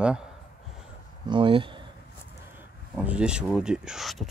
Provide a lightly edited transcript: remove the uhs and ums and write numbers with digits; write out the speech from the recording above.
Да? Ну и вот здесь вроде что-то.